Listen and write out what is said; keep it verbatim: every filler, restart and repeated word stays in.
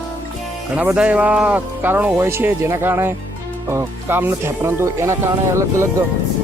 ઘણા બધા એવા કારણો હોય છે જેના કારણે અ, કામ ન થાય, પરંતુ એના કારણે અલગ અલગ.